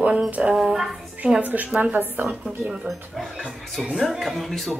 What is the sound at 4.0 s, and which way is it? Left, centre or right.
Speech, centre.